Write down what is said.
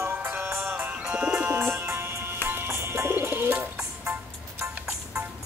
Kembali.